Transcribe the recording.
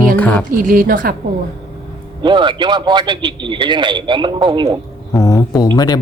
บียนรถอีหลีเนาะค่ะปู่ เออ จังว่าพ่อจะสิตีไปจังได๋นะ มันบ่ฮู้ อ๋อ ปู่ไม่ได้